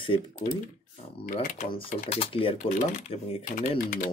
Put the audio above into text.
Save করি, আমরা কনসোলটাকে clear করলাম এবং এখানে নো।